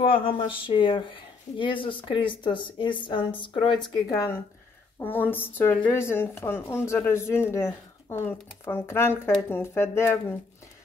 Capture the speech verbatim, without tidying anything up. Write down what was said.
HaMashiach, Jesus Christus, ist ans Kreuz gegangen, um uns zu erlösen von unserer Sünde und von Krankheiten, Verderben.